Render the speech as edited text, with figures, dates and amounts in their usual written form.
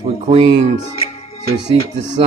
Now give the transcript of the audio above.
With queens. So seek the sun.